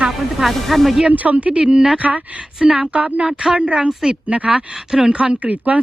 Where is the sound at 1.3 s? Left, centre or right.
Right.